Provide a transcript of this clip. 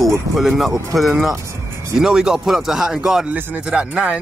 We're pulling up, we're pulling up. You know we gotta pull up to Hatton Garden listening to that 9.